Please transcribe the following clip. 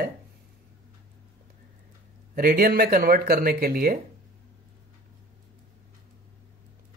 Radian में convert करने के लिए।